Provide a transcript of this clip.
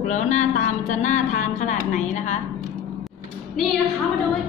แล้วหน้าตามันจะน่าทานขนาดไหนนะคะ นี่นะคะมาดู